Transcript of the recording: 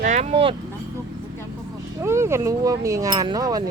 น้ำหมด น้ำซุปประจำก็หมด เอ้ยก็รู้ว่ามีงานเนาะวันนี้